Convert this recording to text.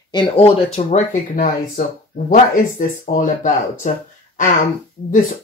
in order to recognize what is this all about. This